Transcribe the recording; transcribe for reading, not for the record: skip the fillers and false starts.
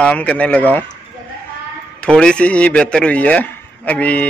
काम करने लगा हूँ, थोड़ी सी ही बेहतर हुई है अभी।